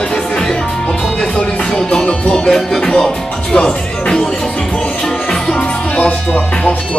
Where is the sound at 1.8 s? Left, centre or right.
Centre.